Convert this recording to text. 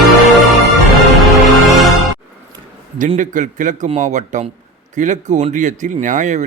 திண்டுக்கல் கிழக்கு மாவட்டம் கிழக்கு ஒன்றியத்தில் நியாய.